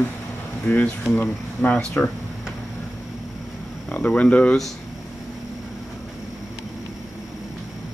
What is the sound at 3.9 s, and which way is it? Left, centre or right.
Speech, left.